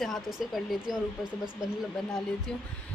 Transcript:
हाथों से कर लेती हूँ और ऊपर से बस बना लेती हूँ।